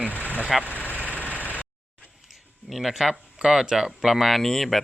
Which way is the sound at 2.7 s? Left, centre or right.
Centre.